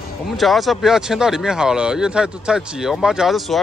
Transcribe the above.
我们脚踏车不要牵到里面好了，因为太挤了。我们把脚踏车锁在。